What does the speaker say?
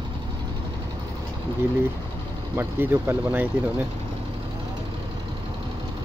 गीली मटकी जो कल बनाई थी इन्होंने।